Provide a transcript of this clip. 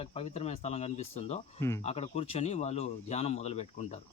పవిత్రమైన స్థలం కనిపిస్తుందో అక్కడ కూర్చొని వాళ్ళు ధ్యానం మొదలు పెట్టుకుంటారు.